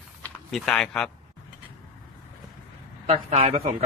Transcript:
มีทรายครับ ตักทรายผสม